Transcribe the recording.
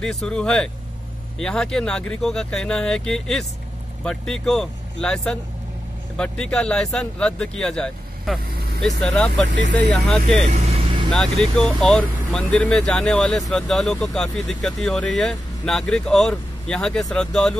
शुरू है। यहाँ के नागरिकों का कहना है कि इस भट्टी का लाइसेंस रद्द किया जाए। इस शराब भट्टी से यहाँ के नागरिकों और मंदिर में जाने वाले श्रद्धालुओं को काफी दिक्कतें हो रही है। नागरिक और यहाँ के श्रद्धालु।